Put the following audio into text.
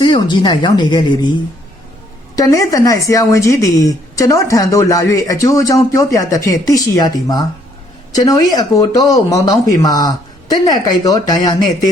ဆေးရုံကြီး၌ရောက်နေခဲ့လေပြီ။တနေ့တ၌ဆရာဝန်ကြီးသည်ကျွန်တော်ထံသို့လာ၍အကျိုးအကြောင်းပြောပြသဖြင့်သိရှိရသည်မှာကျွန်တော်၏အကိုတောမောင်တောင်းဖေမှာတက်နက်ကြိုက်သောဒဏ်ရာနှင့်သေ